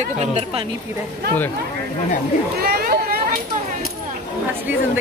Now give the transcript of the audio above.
बंदर पानी पी रहा है। वो देख। असली जिंदगी।